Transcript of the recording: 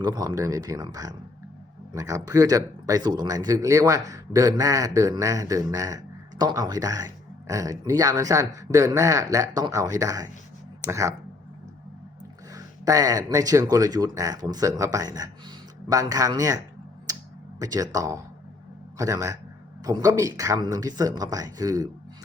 ก็พร้อมเดินไปเพียงลำพัง นะครับ เพื่อจะไปสู่ตรงนั้นคือเรียกว่าเดินหน้าเดินหน้าเดินหน้าต้องเอาให้ได้ นิยามสั้นๆเดินหน้าและต้องเอาให้ได้ นะครับ แต่ในเชิงกลยุทธ์นะผมเสริมเข้าไปนะ บางครั้งเนี่ย ไปเจอต่อ เข้าใจไหมผมก็มีอีกคำหนึ่งที่เสริมเข้าไปคือ